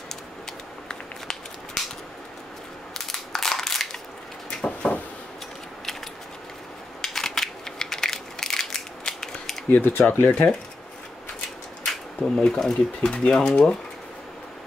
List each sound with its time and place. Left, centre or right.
0.1 s a sound: centre
2.9 s crushing: centre
4.5 s a sound: centre
7.0 s crushing: centre
10.0 s speech: left
11.8 s speech: centre